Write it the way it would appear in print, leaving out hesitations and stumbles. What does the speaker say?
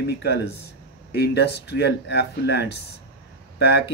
Chemicals, industrial effluents, packing.